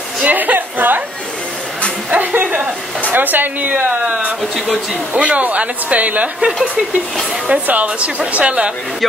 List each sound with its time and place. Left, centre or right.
0.2 s a woman's voice: right
2.0 s a sound: right
3.1 s speech: right
3.6 s speech: right
4.0 s a woman's voice: right
5.1 s speech: right
7.6 s a woman's voice: right